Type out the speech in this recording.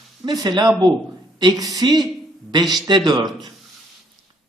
Mesela bu eksi 5'te 4.